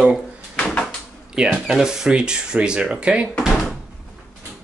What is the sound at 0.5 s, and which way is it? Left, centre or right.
Door, centre.